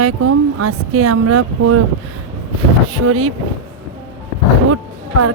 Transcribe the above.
আলাইকুম। আজকে আমরা শরীফ ফুড পার্ক।